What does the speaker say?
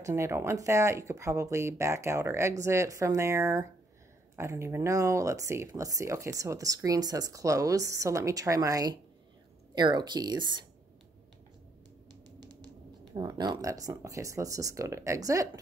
And I don't want that. You could probably back out or exit from there. I don't even know. Let's see. Let's see. Okay, so the screen says close. So let me try my arrow keys. Oh, no, that doesn't. Okay, so let's just go to exit.